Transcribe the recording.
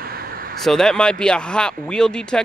So that might be a hot wheel detector.